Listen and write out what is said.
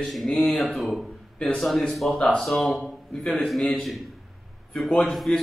Investimento, pensando em exportação, infelizmente ficou difícil.